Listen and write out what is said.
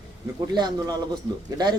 मी कुठल्या आंदोलनाला बसलो की डायरेक्ट.